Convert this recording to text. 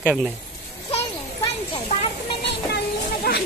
करने। खेलने, fun park में नहीं, नली में।